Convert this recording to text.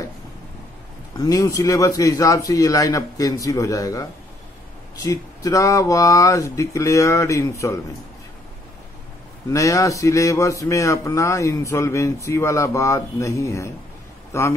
New syllabus के हिसाब से ये लाइन अब कैंसिल हो जाएगा। Chitra was declared insolvent. नया सिलेबस में अपना इंसॉल्वेंसी वाला बात नहीं है, तो हम।